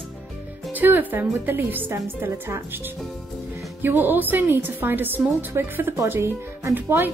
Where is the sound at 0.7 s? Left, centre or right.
Right.